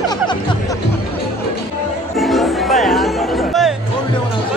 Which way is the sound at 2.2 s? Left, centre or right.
Centre.